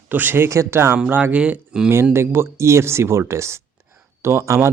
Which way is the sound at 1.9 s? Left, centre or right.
Right.